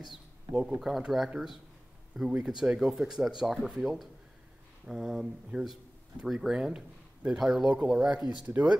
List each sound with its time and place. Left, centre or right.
0.5 s speech: right
0.7 s speech: centre
2.3 s speech: centre